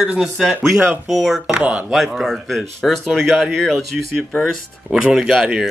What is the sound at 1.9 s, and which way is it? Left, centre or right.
Speech, centre.